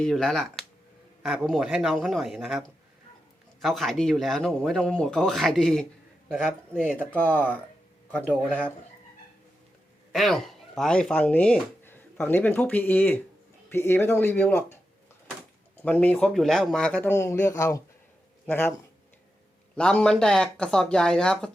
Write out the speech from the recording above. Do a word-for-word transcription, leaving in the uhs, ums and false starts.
อยู่แล้วล่ะ อ่าโปรโมทให้น้องเขาหน่อยนะครับ เขาขายดีอยู่แล้วนะผมไม่ต้องโปรโมทเขาก็ขายดีนะครับนี่ตะกร้อคอนโดนะครับ อ้าวไปฝั่งนี้ ฝั่งนี้เป็นพวก พี อี พี อี ไม่ต้องรีวิวหรอก มันมีครบอยู่แล้วมาก็ต้องเลือกเอา นะครับ ลำมันแดกกระสอบใหญ่นะครับ